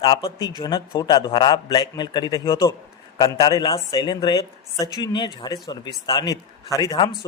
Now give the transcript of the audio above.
આપત્તિજનક ફોટા દ્વારા બ્લેકમેલ કરી રહ્યો હતો. કંટાળેલા શૈલેન્દ્રએ સચિનને ઝાડેશ્વર વિસ્તારની હરિધામ.